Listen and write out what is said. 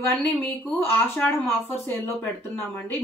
ఇవన్నీ మీకు ఆషాఢం ఆఫర్ సేల్లో పెడుతున్నామండి.